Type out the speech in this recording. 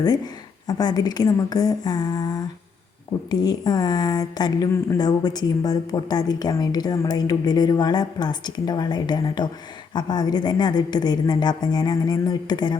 അപ്പോൾ അതിലേക്ക് നമുക്ക് കുട്ടി തല്ലും ഇതാവുകയൊക്കെ ചെയ്യുമ്പോൾ അത് പൊട്ടാതിരിക്കാൻ വേണ്ടിയിട്ട് നമ്മൾ അതിന്റെ ഉള്ളിലൊരു വള, പ്ലാസ്റ്റിക്കിന്റെ വള ഇടുകയാണ് കേട്ടോ. അപ്പോൾ അവർ തന്നെ അത് ഇട്ട് തരുന്നുണ്ട്. അപ്പം ഞാൻ അങ്ങനെയൊന്നും ഇട്ട് തരാൻ.